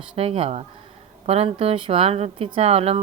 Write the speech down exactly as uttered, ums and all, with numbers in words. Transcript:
आश्रय घ्यावा. परंतु श्वानवृत्तीचा अवलंब.